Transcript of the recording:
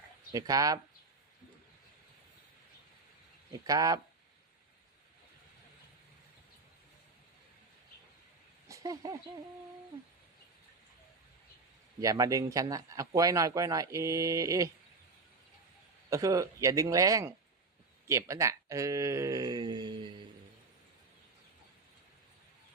นี่ครับ นี่ครับ อย่ามาดึงฉันนะเอากล้วยหน่อยกล้วยหน่อยเอ เอออย่าดึงแรง เก็บมันน่ะเออ